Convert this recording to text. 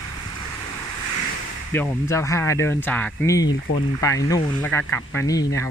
เดี๋ยวผมจะพาเดินจากนี่วนไปนู่นแล้วก็กลับมานี่นะครับ